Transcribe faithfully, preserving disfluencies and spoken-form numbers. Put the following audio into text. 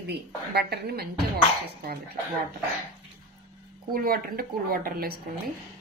ఇది బటర్ని మంచిగా వాష్ చేసుకోవాలి. ఇట్లా water, cool water అంటే కూల్ వాటర్లో వేసుకోండి.